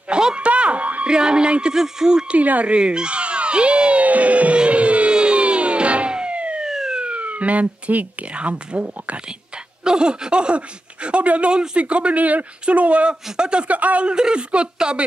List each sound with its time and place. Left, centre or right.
0.1 s a sound: centre
0.5 s music: right
1.1 s speech: centre
2.3 s a sound: right
6.6 s emergency vehicle: centre
7.0 s speech: right
9.8 s speech: centre
14.1 s speech: centre